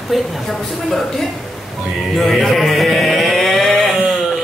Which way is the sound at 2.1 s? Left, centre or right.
Centre.